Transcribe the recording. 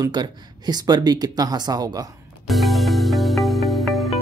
सुनकर हिस्पर भी कितना हंसा होगा।